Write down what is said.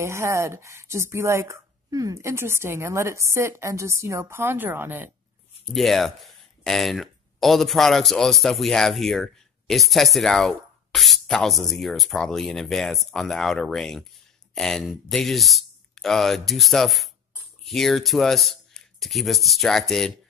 Head, just be like, interesting, and let it sit and just, you know, ponder on it. Yeah. And all the products, all the stuff we have here is tested out thousands of years probably in advance on the outer ring. And they just do stuff here to us to keep us distracted.